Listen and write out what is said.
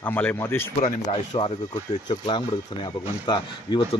ಆ ಮಲೆ ಮಹದೇಶ್ವರ ನಿಮ್ಗೆ ಆಯುಷು ಆರೋಗ್ಯ ಕೊಟ್ಟು ಹೆಚ್ಚು ಕ್ಲಾಂಗ್ ಬಿಡುತ್ತಾನೆ ಆ ಭಗವಂತ. ಇವತ್ತು.